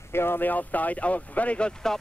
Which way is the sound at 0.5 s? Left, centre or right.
Left.